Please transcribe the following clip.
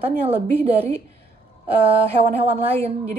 Yang lebih dari hewan-hewan lain. Jadi